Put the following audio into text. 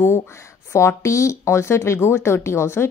Go 40 also, it will go 30 also.